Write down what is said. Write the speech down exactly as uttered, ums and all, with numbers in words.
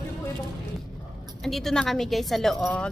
Andito na kami, guys, sa loob.